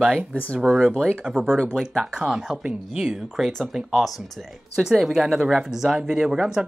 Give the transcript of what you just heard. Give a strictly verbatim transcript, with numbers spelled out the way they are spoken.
Bye, this is Roberto Blake of roberto blake dot com, helping you create something awesome today. So today we got another graphic design video. We're gonna be talking